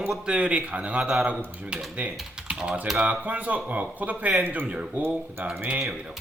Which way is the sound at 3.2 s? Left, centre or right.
Right.